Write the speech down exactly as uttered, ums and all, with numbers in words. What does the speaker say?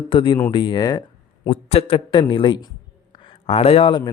கொடுத்ததினுடைய உச்சக்கட்ட நிலை அடையாளம்.